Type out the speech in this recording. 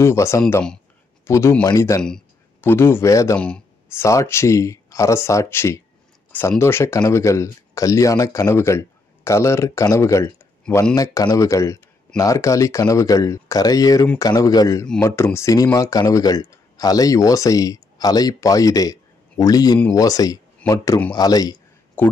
வசந்தம், புது மனிதன், புது வேதம், சாட்சி, அரசாட்சி, சந்தோஷ கனவுகள், கல்யாண கனவுகள், கலர் கனவுகள், வண்ண கனவுகள், நாற்காலி கனவுகள், கரையேறும் கனவுகள் மற்றும் சினிமா கனவுகள், அலை ஓசை, அலை பாயுதே, ஒளியின் ஓசை மற்றும் அலை.